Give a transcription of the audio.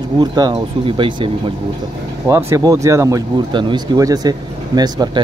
मजबूर था और सूफी भाई से भी मजबूर था और आपसे बहुत ज़्यादा मजबूर था, नो इसकी वजह से मैं इस पर।